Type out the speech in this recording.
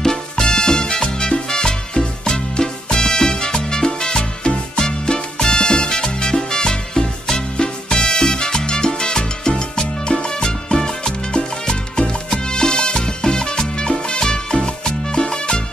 (no speech)